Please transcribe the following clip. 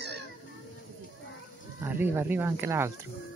Arriva, arriva anche l'altro.